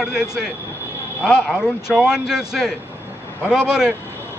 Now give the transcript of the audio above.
जैसे, हाँ, अरुण चौहान जैसे, बराबर है।